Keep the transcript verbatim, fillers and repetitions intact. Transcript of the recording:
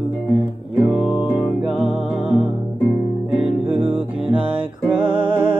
You're gone, and who can I cry?